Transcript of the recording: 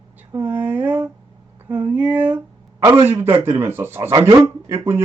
좋아요, 공유 아버지 부탁드리면서 서상영 예쁜.